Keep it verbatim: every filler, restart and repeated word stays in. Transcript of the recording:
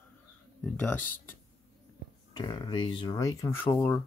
The dust. There is the right controller.